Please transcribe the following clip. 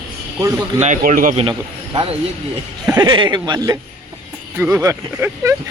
Cold coffee. नाही, cold coffee नको. का एक घे. म्हणले तू.